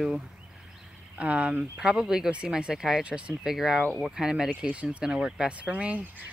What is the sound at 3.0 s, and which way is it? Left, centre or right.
Speech, right.